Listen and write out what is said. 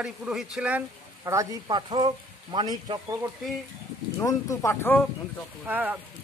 পুরোহিত ছিলেন রাজীব পাঠক, মানিক চক্রবর্তী, নন্তু পাঠক।